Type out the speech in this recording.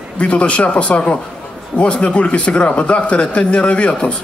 Vytautas Čepas sako, vos ne gulkis į grabą, daktare, ten nėra vietos.